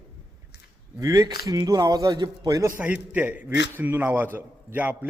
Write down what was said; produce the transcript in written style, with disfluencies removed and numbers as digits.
विवेक सिंधू नावाचं जे पहिलं साहित्य आहे, विवेक सिंधू नावाचं, जे आपल्या.